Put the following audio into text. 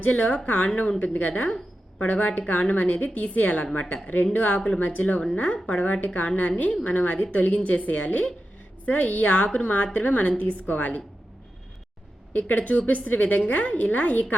మధ్యలో కాండం ఉంటుంది కదా, పొడవాటి కాండం అనేది తీసేయాలన్నమాట. రెండు ఆకుల మధ్యలో ఉన్న పొడవాటి కాండాన్ని మనం అది తొలగించేసేయాలి. సో ఈ ఆకును మాత్రమే మనం తీసుకోవాలి. ఇక్కడ చూపిస్తున్న విధంగా ఇలా ఈ